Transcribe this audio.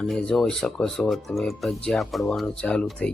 અને જોઈ શકો છો તમે, ભજીયા પડવાનું ચાલુ થઈ.